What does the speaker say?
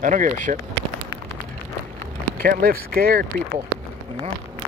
I don't give a shit. Can't live scared, people. You know?